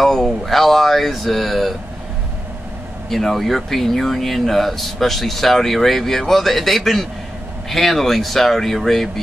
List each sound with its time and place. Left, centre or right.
0.0 s speech: centre
3.1 s speech: centre